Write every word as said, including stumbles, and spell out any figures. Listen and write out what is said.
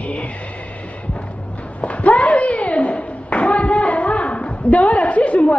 پەروین! دەوەرە چیشم.